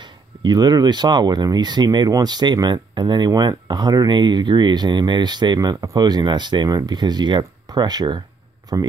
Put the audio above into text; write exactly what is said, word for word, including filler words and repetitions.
You literally saw it with him. He, he made one statement, and then he went a hundred eighty degrees, and he made a statement opposing that statement because you got pressure from